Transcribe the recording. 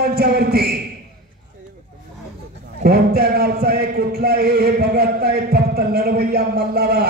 वरती कोणत्या गावचा आहे, कुठला आहे हे बघत नाही, फक्त लढवय्या मल्हारा.